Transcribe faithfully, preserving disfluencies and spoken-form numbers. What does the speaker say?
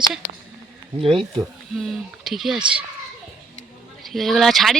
এই তো। হুম, ঠিকই আছে, ঠিক আছে। এগুলো ছাড়ি।